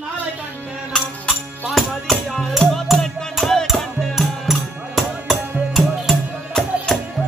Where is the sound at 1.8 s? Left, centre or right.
Centre.